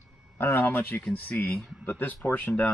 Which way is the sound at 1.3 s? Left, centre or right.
Left.